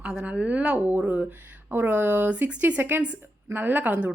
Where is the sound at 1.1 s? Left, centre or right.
Right.